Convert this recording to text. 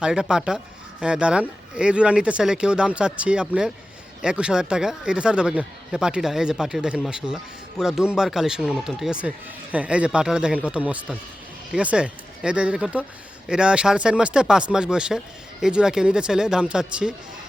আর এটা পাটা। হ্যাঁ দাঁড়ান, এই জোড়া নিতে চাইলে কেউ দাম চাচ্ছি আপনার 21,000 টাকা। এটা স্যার দেবে না, এটা পাটিটা, এই যে পাটিটা দেখেন মাশাল্লাহ, পুরো দুমবার কালেকশনের মতন, ঠিক আছে। হ্যাঁ এই যে পাটাটা দেখেন কত মস্তান, ঠিক আছে। এটা কত? এটা 4.5 মাস থেকে 5 মাস বয়সে। এই জোড়া কেউ নিতে চাইলে দাম চাচ্ছি।